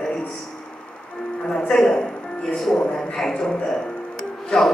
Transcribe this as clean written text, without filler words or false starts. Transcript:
的历史。那么这个也是我们台中的教。